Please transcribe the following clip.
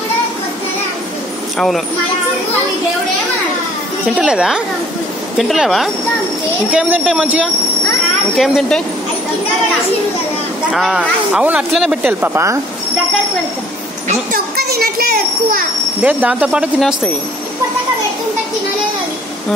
అవును. తింటలేదా? తింటలేవా? ఇంకేం తింటే మంచిగా? ఇంకేం తింటే? అవును, అట్లనే పెట్టాలి పాప. లేదు, దాంతోపాటు తినేస్తాయి.